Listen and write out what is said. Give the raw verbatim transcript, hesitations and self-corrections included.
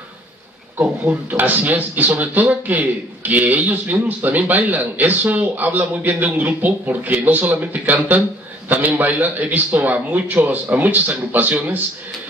conjunto. Así es, y sobre todo que, que ellos mismos también bailan. Eso habla muy bien de un grupo, porque no solamente cantan, también bailan. He visto a muchos, a muchas agrupaciones.